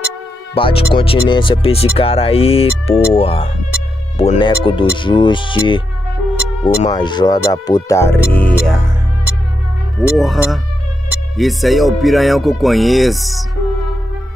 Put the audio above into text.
Bate continência pra esse cara aí, porra. Boneco do Juste, o major da putaria. Porra, esse aí é o piranhão que eu conheço.